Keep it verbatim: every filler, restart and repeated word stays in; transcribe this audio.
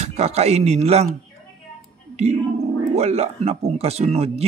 Kakainin lang. Di wala na pong kasunod.